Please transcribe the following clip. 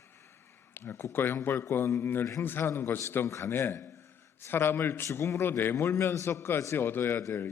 국가형벌권을 행사하는 것이든 간에 사람을 죽음으로 내몰면서까지 얻어야 될